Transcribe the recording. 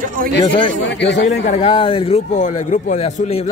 Yo soy la encargada del grupo, el grupo de azules y blancos.